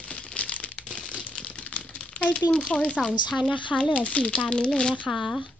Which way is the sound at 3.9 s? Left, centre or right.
Left.